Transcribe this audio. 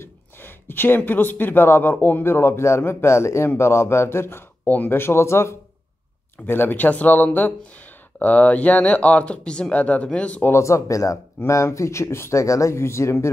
2m plus 1 bərabər 11 ola bilərmi? Bəli, m bərabərdir 15 olacaq. Belə bir kəsr alındı. Yəni, artıq bizim ədədimiz olacaq belə. Mənfi 2 üstəgələ 121.